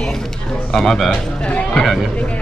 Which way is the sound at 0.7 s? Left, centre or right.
Centre.